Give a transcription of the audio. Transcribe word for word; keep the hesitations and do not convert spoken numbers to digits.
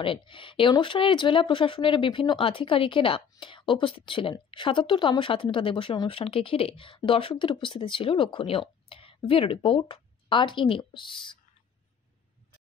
করেন। এই অনুষ্ঠানের জেলা প্রশাসনের বিভিন্ন আধিকারিকেরা উপস্থিত ছিলেন। সাতাত্তরতম স্বাধীনতা দিবসের অনুষ্ঠানকে ঘিরে দর্শকদের উপস্থিতি ছিল লক্ষণীয়। ব্যুরো রিপোর্ট, আর ই নিউজ।